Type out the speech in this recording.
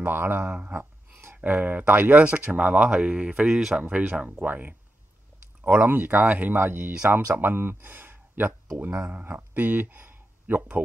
畫啦嚇。但係而家色情漫畫係非常非常貴，我諗而家起碼二三十蚊一本啦嚇，啲浴袍。